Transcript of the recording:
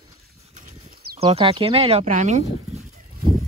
Colocar aqui é melhor pra mim.